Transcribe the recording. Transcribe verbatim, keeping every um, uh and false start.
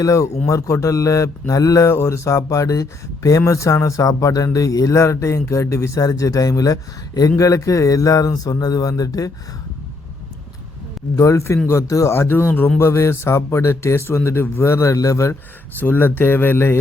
Umar ஹோட்டலில் நல்ல ஒரு சாப்பாடு, ஃபேமஸான சாப்பாடுன்னு எல்லார்ட்டையும் கேட்டு விசாரித்த டைமில் எங்களுக்கு எல்லாரும் சொன்னது வந்துட்டு டொல்ஃபின் கொத்து. அதுவும் ரொம்பவே சாப்பாடு டேஸ்ட் வந்துட்டு வேறு லெவல், சொல்ல தேவையில்லை.